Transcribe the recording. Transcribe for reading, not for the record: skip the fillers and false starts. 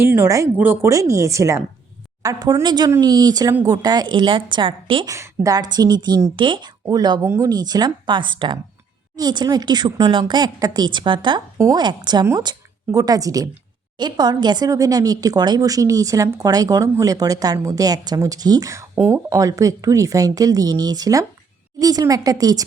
নোড়ায় গুঁড়ো করে নিয়েছিলাম। আর ফোড়নের জন্য নিয়ে নিয়েছিলাম গোটা এলাচ 4টে, দারচিনি 3টে ও লবঙ্গ নিয়েছিলাম 5টা। নিয়েছিলাম একটি শুকনো লঙ্কা, একটা তেজপাতা ও 1 চামচ গোটা জিরে। এরপর গ্যাসের ওভেনে আমি একটি কড়াই বসিয়ে নিয়েছিলাম। কড়াই গরম হলে পরে তার মধ্যে 1 চামচ ঘি ও অল্প একটু রিফাইন তেল দিয়ে নিয়েছিলাম। দিয়েছিলাম একটা তেজ।